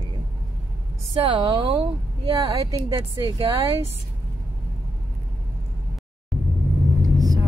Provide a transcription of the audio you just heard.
You. So, yeah, I think that's it, guys. So,